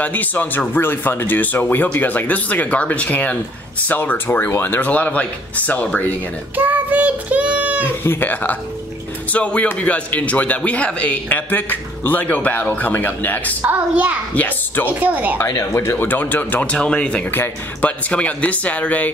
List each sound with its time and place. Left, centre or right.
0.0 s speech: left
6.5 s child singing: right
7.8 s speech: left
13.6 s a child's voice: right
14.3 s a child's voice: left
14.9 s a child's voice: centre
15.5 s speech: left
16.7 s speech: centre